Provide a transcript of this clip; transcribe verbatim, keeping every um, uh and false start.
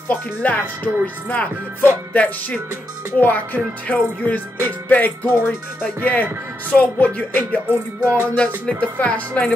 Fucking life stories, nah, fuck that shit. All I can tell you is it's bare gory. Like, yeah, so what, you ain't the only one that's lived the fast lane.